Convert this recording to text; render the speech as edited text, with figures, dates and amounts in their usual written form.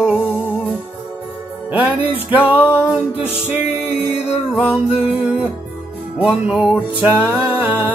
And he's gone to see the Rondeau one more time.